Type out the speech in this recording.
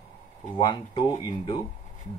1 2 into.